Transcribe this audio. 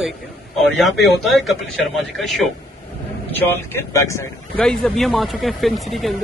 और यहाँ पे होता है कपिल शर्मा जी का शो, चौल के back side. Guys अभी हम आ चुके हैं फिल्म सिटी के अंदर।